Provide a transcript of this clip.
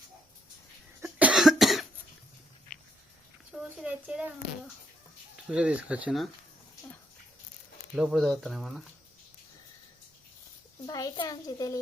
చూసి తెచ్చేదా? చూసే తీసుకొచ్చిన. లోపల చదువుతాను ఏమన్నా. బయట నుంచి తెలియ.